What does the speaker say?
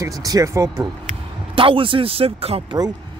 Take it to TFL, bro. That was his SIM card, bro.